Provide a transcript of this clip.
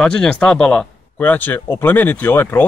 Sađenjem stabala koja će oplemeniti ovaj prostor.